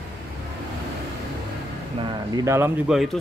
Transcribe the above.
Nah, di dalam juga itu